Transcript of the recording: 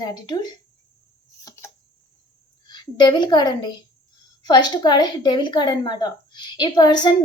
Gratitude. Devil card అండి. First card devil card అనమాట. ఈ పర్సన్.